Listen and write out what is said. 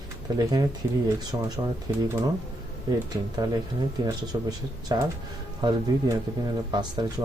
তাহলে এখানে 3x সমান সমান 3 গুণন 18, তাহলে এখানে 3 8 24-এর 4, হাতে 2, 3 1 3 5, তাহলে।